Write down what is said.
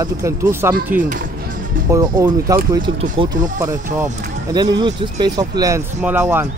You can do something for your own without waiting to go to look for a job. And then you use this space of land, smaller one.